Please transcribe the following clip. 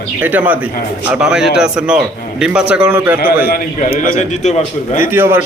এটা মাদি। আর বামে যেটা আছে নর। ডিম বাচ্চা করানো পেয়ার তো ভাই? রানিং পেয়ার, এটা দ্বিতীয়বার করবে, হ্যাঁ? দ্বিতীয়বার।